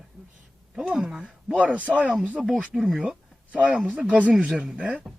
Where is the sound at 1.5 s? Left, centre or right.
Right.